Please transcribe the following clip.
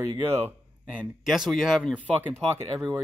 You go. And guess what you have in your fucking pocket everywhere